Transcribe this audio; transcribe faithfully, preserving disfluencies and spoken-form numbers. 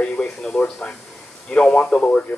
Are you wasting the Lord's time? You don't want the Lord your